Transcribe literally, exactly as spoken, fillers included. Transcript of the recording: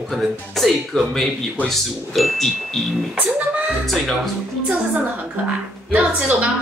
我可能这个 maybe 会是我的第一名。真的吗？这应该会是我第一名。这个是真的很可爱。但是其实我刚刚。